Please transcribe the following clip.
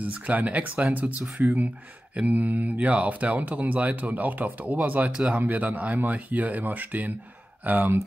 Dieses kleine Extra hinzuzufügen. Auf der unteren Seite und auch da auf der Oberseite haben wir dann einmal hier immer stehen.